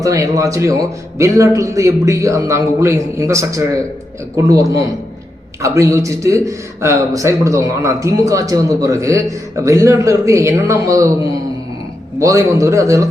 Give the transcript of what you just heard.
எல்லா ஆட்சியிலையும் வெளிநாட்டிலேருந்து எப்படி அந்த அங்கக்குள்ளே இன்ஃப்ராஸ்ட்ரக்சர் கொண்டு வரணும் அப்படின்னு யோசிச்சுட்டு செயல்படுத்துவாங்க. ஆனால் திமுக ஆட்சி வந்த பிறகு வெளிநாட்டில் இருந்து என்னென்ன போதை மருந்து அதெல்லாம்.